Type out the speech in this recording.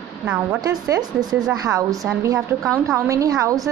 Now what is this? This is a house and we have to count how many houses.